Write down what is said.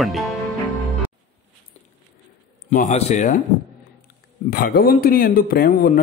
మహాశయ, భగవంతుని యందు ప్రేమ ఉన్న.